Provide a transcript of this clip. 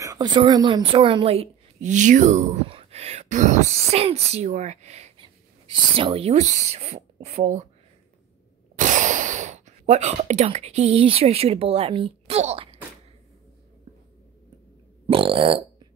I'm sorry I'm late. I'm sorry I'm late. You, bro, since you are so useful. What? Dunk. He's trying to shoot a ball at me.